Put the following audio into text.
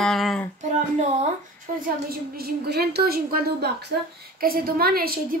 No. Però no, siamo i 550 Robux, che se domani esce tipo.